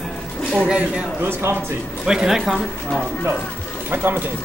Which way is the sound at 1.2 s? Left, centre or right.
Right.